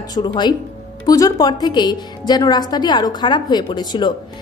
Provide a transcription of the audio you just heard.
শুরু হয়। পুজোর পর থেকেই যেন রাস্তাটি আরো খারাপ হয়ে পড়েছিল।